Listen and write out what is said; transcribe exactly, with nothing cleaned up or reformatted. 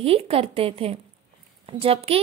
ही करते थे। जबकि।